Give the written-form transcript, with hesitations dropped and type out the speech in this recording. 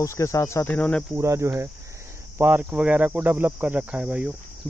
उसके साथ साथ इन्होंने पूरा जो है पार्क वगैरह को डेवलप कर रखा है भाइयों।